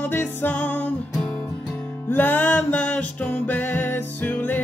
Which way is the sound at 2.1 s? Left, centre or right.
Left.